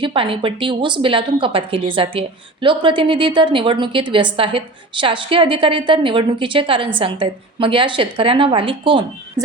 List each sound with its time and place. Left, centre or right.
0.0 s a woman's voice: right